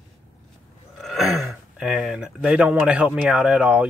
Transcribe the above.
And they don't want to help me out at all.